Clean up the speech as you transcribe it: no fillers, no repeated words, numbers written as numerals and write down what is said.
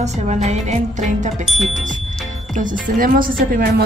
Se van a ir en 30 pesitos. Entonces tenemos este primer